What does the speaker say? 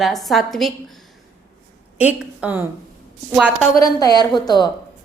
सात्विक एक वातावरण तयार होतं.